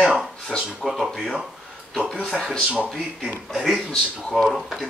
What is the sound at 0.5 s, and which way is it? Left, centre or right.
Speech, centre.